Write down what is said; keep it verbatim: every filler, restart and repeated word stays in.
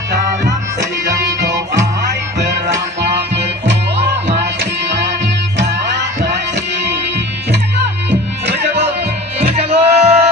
Dalam.